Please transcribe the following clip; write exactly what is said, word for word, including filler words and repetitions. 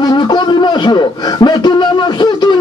Ελληνικό δημόσιο, με την ανοχή του.